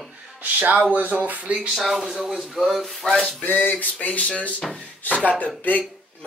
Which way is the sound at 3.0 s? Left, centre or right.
Centre.